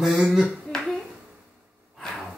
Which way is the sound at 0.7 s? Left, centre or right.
Centre.